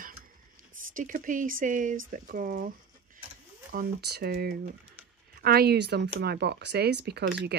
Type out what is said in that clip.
Sticker pieces that go onto, I use them for my boxes because you get